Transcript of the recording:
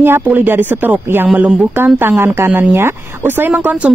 Pulih dari stroke yang melumpuhkan tangan kanannya usai mengkonsumsi.